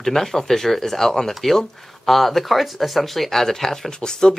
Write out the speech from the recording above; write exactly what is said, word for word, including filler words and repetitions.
Dimensional Fissure is out on the field, uh, the cards essentially as attachments will still be